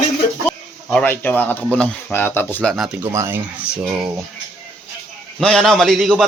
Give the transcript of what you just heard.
Alright, mga katakbo na. Tapos lahat natin kumain. So, no, yan na, maliligo ba?